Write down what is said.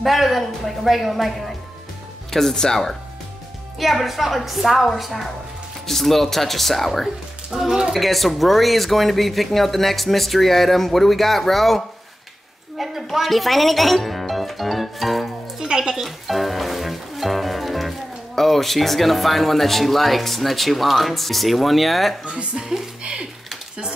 Better than like a regular Mike and Ike. Because it's sour. Yeah, but it's not like sour sour. Just a little touch of sour. Okay, guys, so Rory is going to be picking out the next mystery item. What do we got, Ro? Do you find anything? She's very picky. Oh, she's gonna find one that she likes and that she wants. You see one yet?